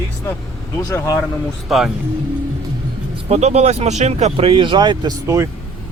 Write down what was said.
Дійсно дуже гарному стані. Сподобалась машинка, приїжджай, тестуй.